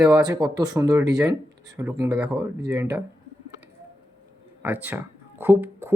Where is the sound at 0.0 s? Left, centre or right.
Centre.